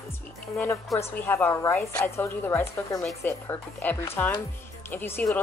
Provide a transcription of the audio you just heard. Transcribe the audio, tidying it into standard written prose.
This week. And then of course we have our rice. I told you the rice cooker makes it perfect every time. If you see little